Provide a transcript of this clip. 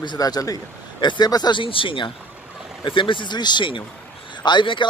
Publicidade alheia. É sempre essa gentinha. É sempre esses lixinhos. Aí vem aquela